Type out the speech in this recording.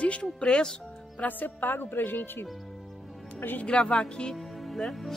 Existe um preço para ser pago pra gente gravar aqui, né?